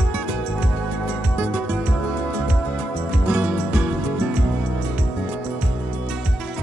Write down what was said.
(no speech)